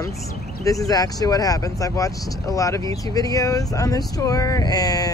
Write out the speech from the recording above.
This is actually what happens. I've watched a lot of YouTube videos on this tour and